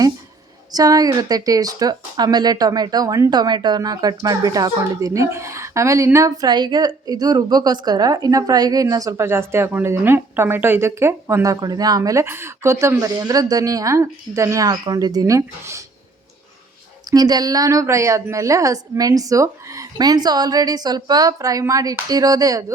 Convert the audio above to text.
ಚೆನ್ನಾಗಿರುತ್ತೆ ಟೇಸ್ಟು. ಆಮೇಲೆ ಟೊಮೆಟೊ, ಒಂದು ಟೊಮೆಟೊನ ಕಟ್ ಮಾಡಿಬಿಟ್ಟು ಹಾಕ್ಕೊಂಡಿದ್ದೀನಿ. ಆಮೇಲೆ ಇನ್ನೂ ಫ್ರೈಗೆ ಇದು ರುಬ್ಬೋಕ್ಕೋಸ್ಕರ ಇನ್ನು ಫ್ರೈಗೆ ಇನ್ನೂ ಸ್ವಲ್ಪ ಜಾಸ್ತಿ ಹಾಕ್ಕೊಂಡಿದ್ದೀನಿ ಟೊಮೆಟೊ. ಇದಕ್ಕೆ ಒಂದು ಹಾಕ್ಕೊಂಡಿದ್ದೀನಿ. ಆಮೇಲೆ ಕೊತ್ತಂಬರಿ ಅಂದರೆ ಧನಿಯಾ ಹಾಕ್ಕೊಂಡಿದ್ದೀನಿ. ಇದೆಲ್ಲನೂ ಫ್ರೈ ಆದಮೇಲೆ ಮೆಣಸು ಆಲ್ರೆಡಿ ಸ್ವಲ್ಪ ಫ್ರೈ ಮಾಡಿ ಇಟ್ಟಿರೋದೇ ಅದು.